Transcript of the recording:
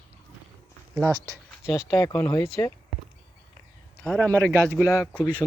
Last চেষ্টা এখন হয়েছে। আর আমার গাছগুলা খুবই সুন্দর।